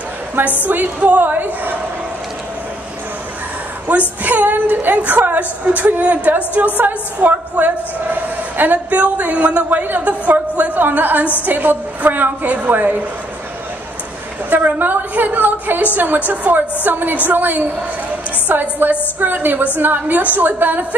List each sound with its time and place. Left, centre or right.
0.7 s a woman's voice: right
4.2 s a woman's voice: right
14.5 s a woman's voice: right